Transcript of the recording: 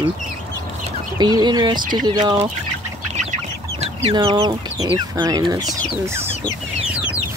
Are you interested at all? No? Okay, fine. That's just...